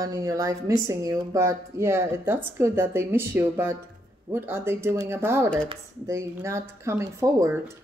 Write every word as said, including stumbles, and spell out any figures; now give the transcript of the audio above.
In your life missing you, but yeah, that's good that they miss you, but what are they doing about it? They not coming forward.